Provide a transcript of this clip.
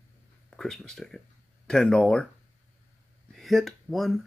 Christmas ticket. $10. Hit one.